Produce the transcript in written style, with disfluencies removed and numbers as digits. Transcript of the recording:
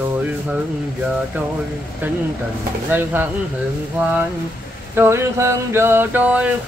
Tôi hơn giờ tôi tính tình ngay thẳng hiền khoan, tôi hơn giờ tôi.